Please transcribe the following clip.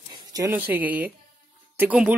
Yo no sé qué. Te.